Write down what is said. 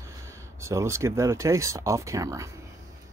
So let's give that a taste off camera.